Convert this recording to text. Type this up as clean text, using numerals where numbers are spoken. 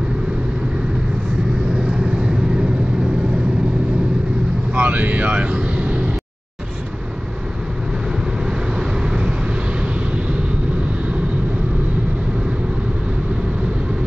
Ale jaja.